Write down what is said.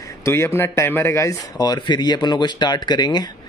तो ये अपना टाइमर है गाइज, और फिर ये अपन लोग को स्टार्ट करेंगे।